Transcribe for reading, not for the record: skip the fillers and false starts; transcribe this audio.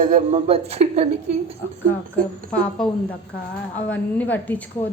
కదమ్మా బతకడానికి. అక్క అక్క పాప ఉందక్క, అవన్నీ పట్టించుకో.